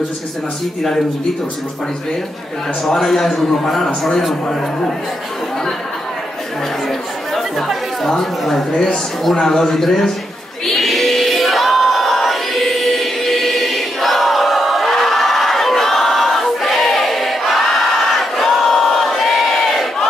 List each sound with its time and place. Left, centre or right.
2.8 s a man's voice: centre
7.3 s speech: centre
10.7 s a sound: centre